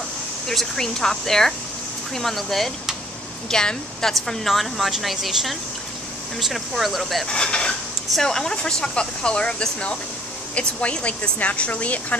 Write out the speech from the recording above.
There's a cream top there, cream on the lid. Again, that's from non-homogenization. I'm just going to pour a little bit. So I want to first talk about the color of this milk. It's white like this naturally. It kind